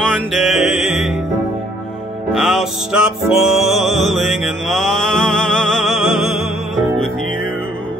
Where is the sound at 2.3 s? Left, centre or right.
Centre.